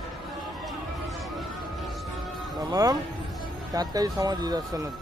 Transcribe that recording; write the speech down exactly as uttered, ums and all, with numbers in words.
মামাম, তাড়াতাড়ি সমাধি দর্শন।